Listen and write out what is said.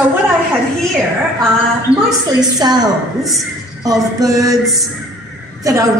What I have here are mostly sounds of birds that are